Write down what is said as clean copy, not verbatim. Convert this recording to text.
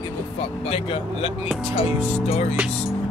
Give a fuck, nigga, let me tell you stories.